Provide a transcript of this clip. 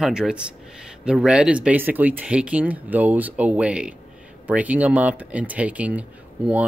Hundredths. The red is basically taking those away, breaking them up and taking one.